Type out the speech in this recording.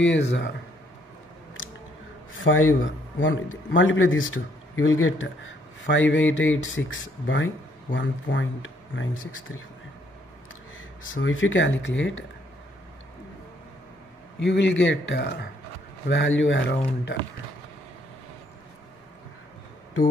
Is 5 1, multiply these two, you will get 5886 by 1.9635. So if you calculate, you will get value around 2.